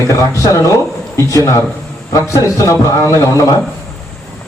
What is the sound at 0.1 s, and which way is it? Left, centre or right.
A man's voice, left.